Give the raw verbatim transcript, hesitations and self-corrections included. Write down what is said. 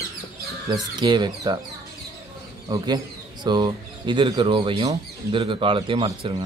plus k vector. Okay, so இது இருக்க ரோவையும் இது இருக்க காலத்தையும் மறைச்சிருங்க.